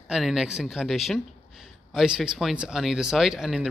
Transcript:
And in excellent condition. Icefix points on either side and in the